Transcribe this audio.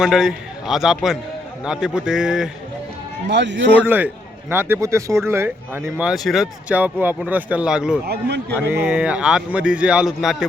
मंडळी, आज आपण नातेपुते सोडलंय, नातेपुते सोडलंय आणि माळशिरसच्या आपण रस्त्याला लागलो आणि आतमध्ये जे आलो नाते.